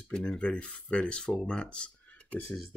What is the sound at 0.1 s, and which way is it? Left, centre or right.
Speech, centre.